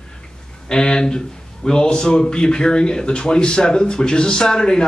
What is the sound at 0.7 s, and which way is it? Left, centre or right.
A man's voice, left.